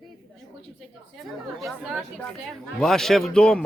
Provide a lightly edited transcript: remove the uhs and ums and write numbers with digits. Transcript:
Ми хочемо зайти в церкву, пописати все. Ваше вдома.